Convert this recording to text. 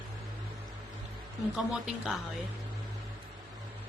Yung kamoteng kahoy.